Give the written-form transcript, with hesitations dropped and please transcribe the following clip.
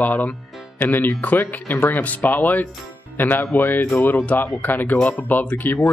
Bottom, and then you click and bring up Spotlight, and that way the little dot will kind of go up above the keyboard.